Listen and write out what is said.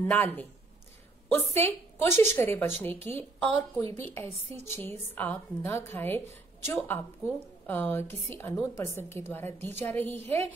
ना लें, उससे कोशिश करें बचने की, और कोई भी ऐसी चीज आप ना खाएं जो आपको किसी अननोन पर्सन के द्वारा दी जा रही है।